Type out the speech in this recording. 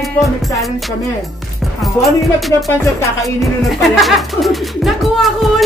Po, may challenge kami. Kung ano yung natira pansit, kakainin na nagpala. Nakuha ko.